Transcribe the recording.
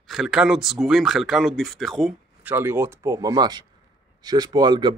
חלקן עוד סגורים, חלקן עוד נפתחו. אפשר לראות פה ממש שיש פה על גבי.